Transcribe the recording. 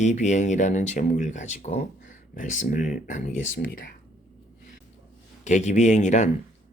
계기비행이라는 제목을 가지고 말씀을 나누겠습니다. 계기비행이란